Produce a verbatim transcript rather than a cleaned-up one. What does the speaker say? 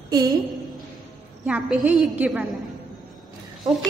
ए यहाँ पे है, ये गिवन है। ओके।